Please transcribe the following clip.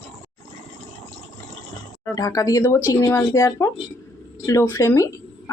ঢাকা দিয়ে দেবো চিংড়ি মাছ দেওয়ার পর লো ফ্লেমে।